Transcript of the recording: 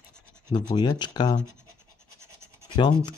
Dwójeczka, piątka.